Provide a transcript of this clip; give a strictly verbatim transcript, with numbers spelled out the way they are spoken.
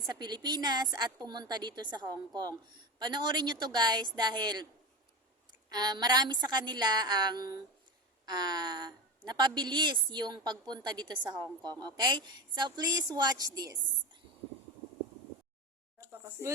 Sa Pilipinas at pumunta dito sa Hong Kong. Panoorin nyo to, guys, dahil ah, marami sa kanila ang ah, napabilis yung pagpunta dito sa Hong Kong, okay? So please watch this.